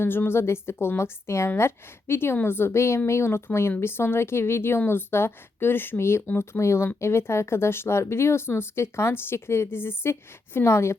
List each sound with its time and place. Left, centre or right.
0.0 s a woman's voice: left
6.6 s speech: left